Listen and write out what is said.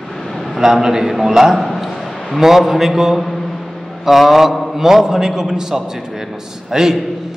राम्ररी हेर्नुहोला। म भनेको पनि सब्जेक्ट हो, हेर्नुहोस् है।